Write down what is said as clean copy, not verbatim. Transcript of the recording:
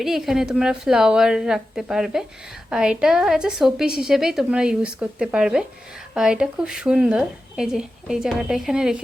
এখানে তোমরা ফ্লাওয়ার রাখতে পারবে, আর এটা as a showpiece হিসেবেই তোমরা ইউজ করতে পারবে। আর এটা খুব সুন্দর। এই যে এই জায়গাটা এখানে রেখে।